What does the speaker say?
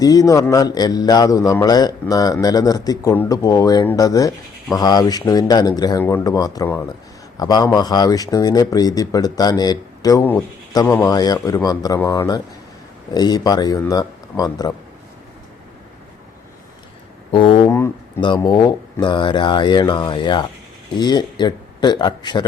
എന്ന് പറഞ്ഞാൽ എല്ലാതും നമ്മളെ നിലനിർത്തി കൊണ്ടുപോവേണ്ടത് മഹാവിഷ്ണുവിന്റെ അനുഗ്രഹം കൊണ്ട് മാത്രമാണ്. അപ്പോൾ ആ മഹാവിഷ്ണുവിനെ പ്രീതിപ്പെടുത്താൻ ഏറ്റവും ഉത്തമമായ ഒരു മന്ത്രമാണ് ഈ പറയുന്ന മന്ത്രം. ഓം നമോ നാരായണായ. ഈ 8 അക്ഷര.